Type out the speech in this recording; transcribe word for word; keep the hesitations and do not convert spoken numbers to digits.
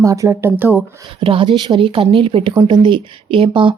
మాట్లాడటంతో రాజేశ్వరి కన్నీళ్ళు పెట్టుకుంటుంది. ఏమ్మా?